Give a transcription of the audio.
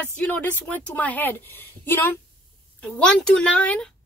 You know, this went to my head. You know, 1 to 9.